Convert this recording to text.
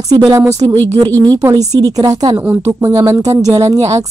Aksi bela Muslim Uighur ini polisi dikerahkan untuk mengamankan jalannya aksi.